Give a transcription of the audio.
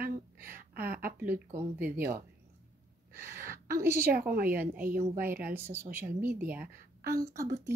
Ang upload kong video. Ang isi-share ko ngayon ay yung viral sa social media, ang kabutihan.